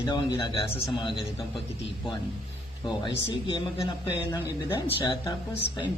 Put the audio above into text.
Daw ang ginagasta sa mga ganitong pagtitipon. O ay sige, maghanap kayo ng ebidensya tapos pa.